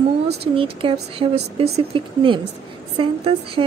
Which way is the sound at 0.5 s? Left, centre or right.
Right.